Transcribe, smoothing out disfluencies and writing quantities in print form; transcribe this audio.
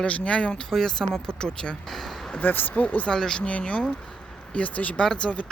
Uzależniają Twoje samopoczucie. We współuzależnieniu jesteś bardzo